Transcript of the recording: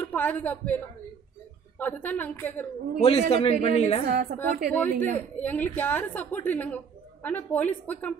பாதுகாப்பு வேணும். அதுதான் நாங்கள் கேட்குறோம். போலீஸ் கம்ப்ளைண்ட் பண்ணீங்களா? சப்போர்ட் எதுவும் போயிட்டு எங்களுக்கு யாரும் சப்போர்ட் இல்லைங்க. ஆனால் போலீஸ் போய்.